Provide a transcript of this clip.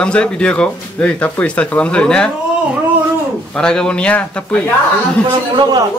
खालामसै भिडिअखौ नै थाब फै, स्टार्ट खालामसै ने, बारा गोबाव नेया, थाब फै।